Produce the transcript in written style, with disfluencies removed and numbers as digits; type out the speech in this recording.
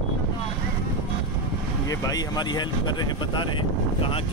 ये भाई हमारी हेल्प कर रहे हैं, बता रहे हैं कहाँ।